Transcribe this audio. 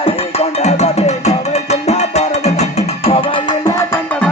கொண்ட கோட்டை கோவை ஜில்லா போறதில்ல, கோவையில.